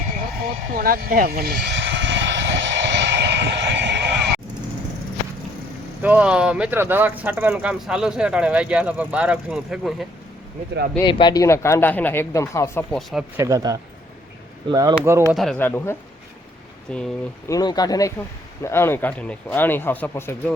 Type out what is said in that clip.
ઓછું નાખ દે મને. તો મિત્રો, દવા છાંટવાનું કામ ચાલુ છે. અટાણે વાગ્યા લગભગ 12 જેવું થઈ ગયું છે. મિત્રો, આ બે પાડીઓના કાંડા છે ને એકદમ હાવ સપો સપ છે ગયા. એમાં આણું ગરું વધારે જાડું હે, તે ઈણું કાઢી નાખ્યું ને આણું કાઢી નાખ્યું. આણી હાવ સપો સપ. જો.